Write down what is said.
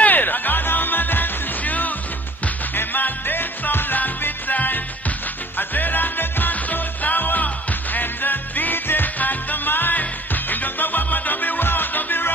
I got on my dancing shoes and my dance all appetite. I said on the control tower and the DJ at the mic. And just a whopper, double.